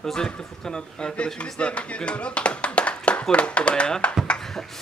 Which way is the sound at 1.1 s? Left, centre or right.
Left.